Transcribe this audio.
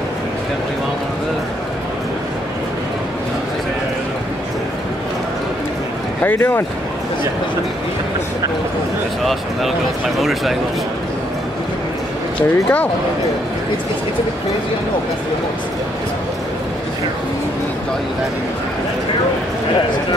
Definitely want one of those. How you doing? That's awesome. That'll go with my motorcycles. There you go. It's a bit crazy, I know, but that's the most.